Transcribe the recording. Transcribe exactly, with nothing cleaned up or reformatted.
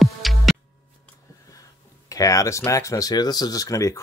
Catus Maximus here. This is just going to be a